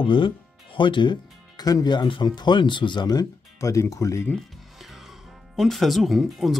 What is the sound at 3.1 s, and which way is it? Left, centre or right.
Speech, left.